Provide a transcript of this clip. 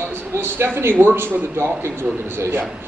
Well, Stephanie works for the Dawkins organization. Yeah.